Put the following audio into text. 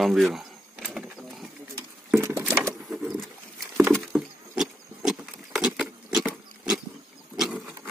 Ambil.